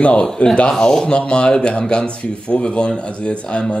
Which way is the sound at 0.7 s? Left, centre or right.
Centre.